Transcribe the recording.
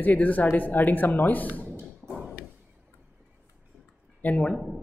See, this is adding some noise, N1.